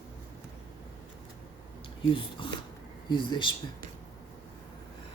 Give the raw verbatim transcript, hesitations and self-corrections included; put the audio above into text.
Yüz, ah, yüzleşme.